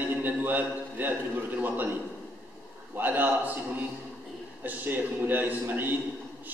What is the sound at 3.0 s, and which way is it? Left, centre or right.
Speech, right.